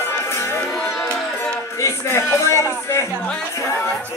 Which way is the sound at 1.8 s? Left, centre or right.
Left.